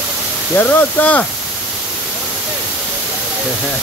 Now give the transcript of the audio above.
¡Tía Rosa!